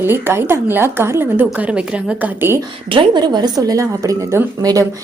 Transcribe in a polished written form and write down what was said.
கைட்டாங்களா கார்ல வந்து உட்கார வைக்கிறாங்க கார்த்தி. டிரைவரை வர சொல்லலாம் அப்படின்னதும், மேடம்.